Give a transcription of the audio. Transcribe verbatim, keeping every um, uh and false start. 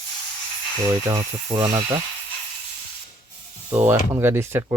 তো এটা হচ্ছে পুরানাটা। তো এখন গাড়ি স্টার্ট করে।